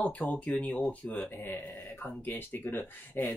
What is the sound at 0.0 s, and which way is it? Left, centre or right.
Speech, centre.